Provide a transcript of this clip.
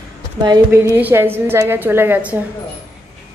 বাইরে বেরিয়ে এসে অ্যাজ জায়গায় চলে গেছে।